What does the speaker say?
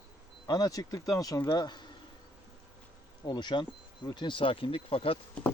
Ana çıktıktan sonra oluşan rutin sakinlik fakat.